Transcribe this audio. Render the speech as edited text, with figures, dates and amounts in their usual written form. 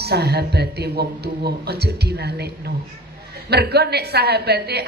Sahabate wong tuwa ojo dilalekno. Mergo nek sahabate.